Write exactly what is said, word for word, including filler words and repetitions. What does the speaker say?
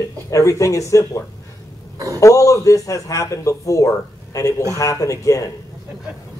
Everything is simpler. All of this has happened before, and it will happen again.